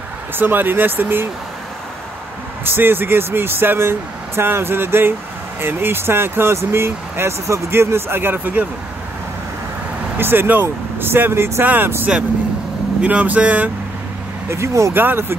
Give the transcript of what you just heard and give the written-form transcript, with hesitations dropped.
If somebody next to me sins against me 7 times in a day, and each time comes to me asking for forgiveness, I got to forgive him. He said, no, 70 times 70. You know what I'm saying? If you want God to forgive